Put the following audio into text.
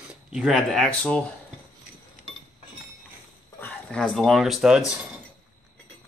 You grab the axle that has the longer studs.